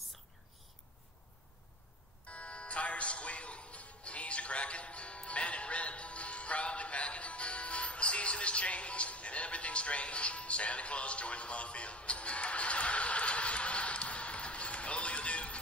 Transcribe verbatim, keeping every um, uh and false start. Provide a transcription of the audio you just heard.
Sorry. Tires squeal, knees are cracking, man in red, proudly packing. The season has changed and everything's strange. Santa Claus joined the mafia. Oh, you'll do.